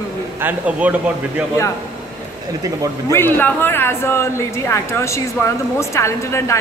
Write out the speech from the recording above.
And a word about Vidya Balan? Yeah. Anything about Vidya Balan? We love her as a lady actor. She's one of the most talented and